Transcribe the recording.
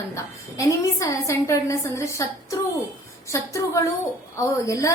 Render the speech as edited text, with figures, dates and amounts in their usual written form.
ಅಂತ. Enemy centredness ಅಂದ್ರೆ ಶತ್ರುಗಳು ಎಲ್ಲ.